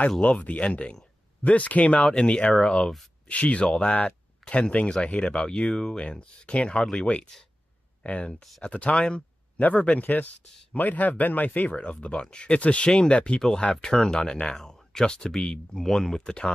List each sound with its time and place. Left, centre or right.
0.2 s speech: left
3.3 s speech: left; by 5.9 s centre
5.9 s speech: left
8.0 s speech: left
11.7 s speech: left
12.1 s speech: centre
12.5 s speech: left
13.1 s speech: left